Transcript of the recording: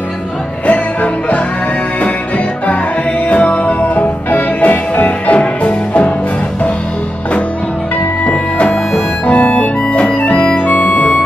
And I'm blinded by your